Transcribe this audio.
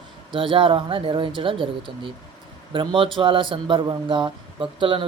ధ్వజారోహణ నిర్వహించడం జరుగుతుంది. బ్రహ్మోత్సవాల సందర్భంగా భక్తులను.